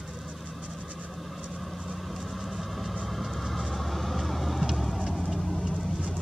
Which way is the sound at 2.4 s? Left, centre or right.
Centre.